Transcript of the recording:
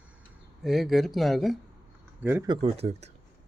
Garip nerede? Garip yok ortalıkta.